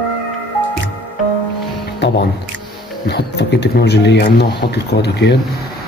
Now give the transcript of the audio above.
طبعا نحط فكير تكنولوجي اللي هي عندنا ونحط الكود أكيد.